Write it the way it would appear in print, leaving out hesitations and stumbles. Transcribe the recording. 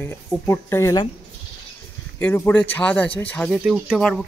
উপরটায় এলাম, এর উপরে ছাদ আছে, ছাদেতে উঠতে পারবো।